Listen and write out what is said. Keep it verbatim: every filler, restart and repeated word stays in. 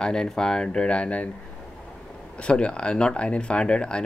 i nine five hundred, i nine, sorry, uh, not i nine five hundred, i